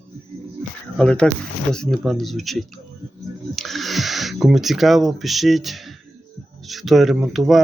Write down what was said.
Але так досить непогано звучить. Кому цікаво, пишіть, хто ремонтував.